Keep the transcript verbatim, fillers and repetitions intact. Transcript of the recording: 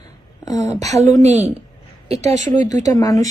ভালো নেই, এটা আসলে ওই দুইটা মানুষ।